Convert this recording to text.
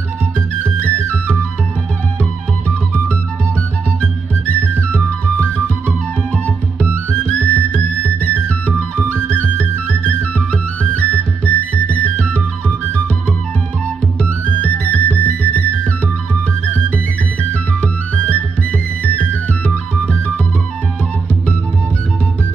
(no speech)